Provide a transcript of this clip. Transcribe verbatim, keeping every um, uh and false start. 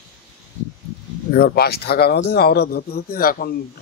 এবার পাশ থাকার মধ্যে আমরা ধরতে ধরতে এখন।